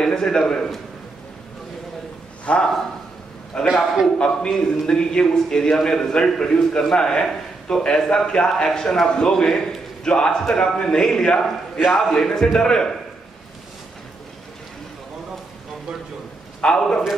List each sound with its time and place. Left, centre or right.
0.0 s a man's voice: centre
2.4 s a man's voice: left
3.7 s a man's voice: centre
4.2 s a man's voice: centre
16.6 s a man's voice: left